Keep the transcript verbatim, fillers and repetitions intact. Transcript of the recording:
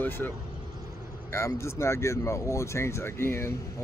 Dealership. I'm just now getting my oil changed again.